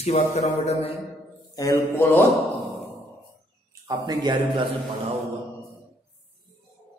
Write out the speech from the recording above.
की बात कर रहा हूं बेटा मैं, एल्कोहल और आपने 11वीं क्लास में पढ़ा होगा।